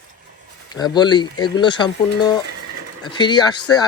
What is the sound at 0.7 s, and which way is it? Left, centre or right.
Speech, centre.